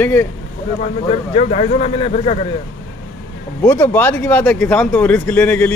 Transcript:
फिर बाद में जब 250 ना मिले फिर क्या करें? वो तो बाद की बात है, किसान तो रिस्क लेने के लिए।